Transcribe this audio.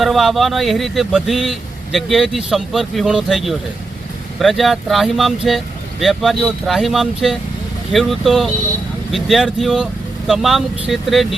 કરવા આવવાનો એ રીતે બધી જગ્યાએથી સંપર્ક વિહોણો થઈ ગયો છે. પ્રજા ત્રાહિમામ છે, વેપારીઓ ત્રાહિમામ છે, ખેડૂતો, વિદ્યાર્થીઓ તમામ ક્ષેત્રે.